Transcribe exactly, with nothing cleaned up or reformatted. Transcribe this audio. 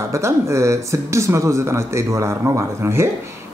በጣም ስድስት መቶ ዘጠና ዘጠኝ ዶላር ነው ማለት ነው ይሄ።